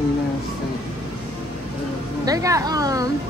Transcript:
They got.